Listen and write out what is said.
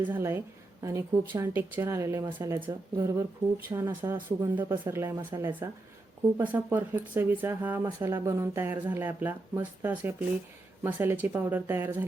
झाला आहे आणि खूप छान टेक्चर आलेलं आहे मसाल्याचं. घरभर खूप छान असा सुगंध पसरला आहे मसाल्याचा. खूप असा परफेक्ट चवीचा हा मसाला बनवून तयार झाला आहे आपला. मस्त अशी आपली मसाल्याची पावडर तयार झाली.